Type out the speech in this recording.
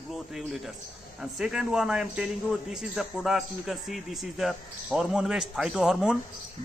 Growth regulators. And second one I am telling you, this is the product. You can see this is the hormone based phytohormone.